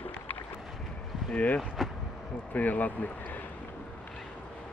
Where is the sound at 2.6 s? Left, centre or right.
Left.